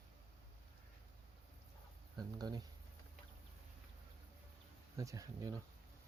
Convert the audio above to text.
หันก็นี่ น่าจะหันอยู่เนาะ